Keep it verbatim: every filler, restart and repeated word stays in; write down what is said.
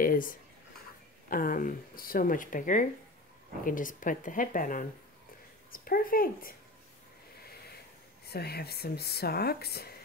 Is um, so much bigger. I can just put the headband on. It's perfect. So I have some socks.